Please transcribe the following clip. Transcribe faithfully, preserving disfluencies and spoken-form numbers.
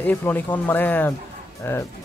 এই ফুলনিখন মানে।